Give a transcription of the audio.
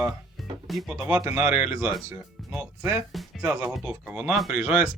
І подавати на реалізацію. Ну, ця заготовка, вона приїжджає з